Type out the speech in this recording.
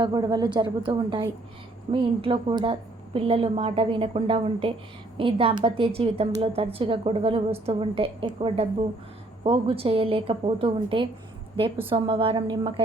గొడవలు జరుగుతూ ఉంటాయి. మీ ఇంట్లో కూడా పిల్లలు మాట వినకుండా ఉంటే, మీ దాంపత్య జీవితంలో తరచుగా గొడవలు వస్తూ ఉంటే, ఎక్కువ డబ్బు పోగు చేయలేకపోతూ ఉంటే రేపు సోమవారం నిమ్మకాయ.